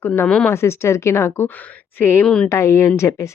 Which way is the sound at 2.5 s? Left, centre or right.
Left.